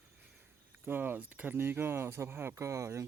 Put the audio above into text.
ก็คันนี้ก็สภาพก็ยัง